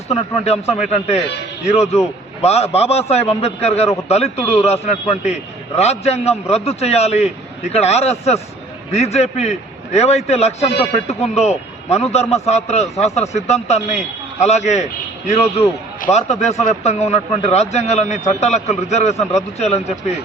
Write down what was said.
చేస్తున్నటువంటి అంశం ఏంటంటే, ఈరోజు బాబాసాహెబ్ అంబేద్కర్ గారు ఒక దళితుడు రాసినటువంటి రాజ్యాంగం రద్దు చేయాలి. ఇక్కడ ఆర్ఎస్ఎస్ బీజేపీ ఏవైతే లక్ష్యంతో పెట్టుకుందో మనుధర్మ శాస్త్ర సిద్ధాంతాన్ని, అలాగే ఈరోజు భారతదేశ వ్యాప్తంగా ఉన్నటువంటి రాజ్యాంగాలన్నీ చట్టాలకు రిజర్వేషన్ రద్దు చేయాలని చెప్పి.